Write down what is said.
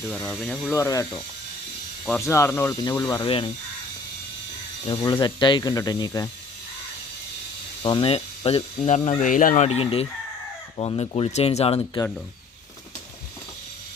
ഇത് പറവ പിന്നെ ഫുള്ള് പറവ കേട്ടോ. കുറച്ച് നാടനുള്ളൂ, പിന്നെ ഫുള്ള് പറവയാണ്. പിന്നെ ഫുള്ള് സെറ്റായിക്കുണ്ട് കേട്ടോ ഇനിയൊക്കെ. അപ്പോൾ ഒന്ന് ഇപ്പോൾ എന്താ പറഞ്ഞാൽ വെയിലാണ് അടിക്കുന്നുണ്ട്. അപ്പോൾ ഒന്ന് കുളിച്ച് കഴിഞ്ഞിട്ട് അവിടെ നിൽക്കുക കേട്ടോ.